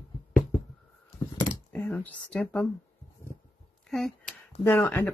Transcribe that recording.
And I'll just stamp them. Okay. Then I'll end up